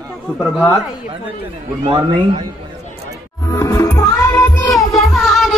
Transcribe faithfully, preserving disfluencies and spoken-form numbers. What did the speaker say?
Suprabhat, good morning.